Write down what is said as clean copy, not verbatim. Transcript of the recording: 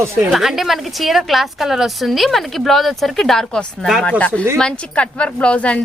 అంటే మనకి చీర క్లాస్ కలర్ వస్తుంది, మనకి బ్లౌజ్ వచ్చేసరికి డార్క్ వస్తుంది అనమాట. మంచి cut work blouse అండి.